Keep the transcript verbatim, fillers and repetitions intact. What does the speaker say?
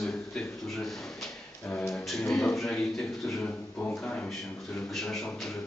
Tych, którzy czynią dobrze i tych, którzy błąkają się, którzy grzeszą, którzy